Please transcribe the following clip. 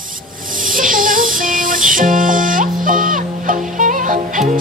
一生努力完成。